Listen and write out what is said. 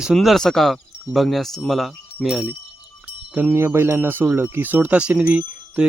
सुंदर सकाळ बघण्यास मला मिळाली. तर मी या बैलांना सोडलं की सोडता क्षणी तो.